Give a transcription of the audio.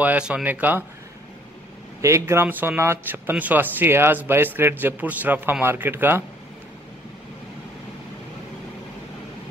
है सोने का। 1 ग्राम सोना 5680 है आज 22 कैरेट जयपुर सराफा मार्केट का।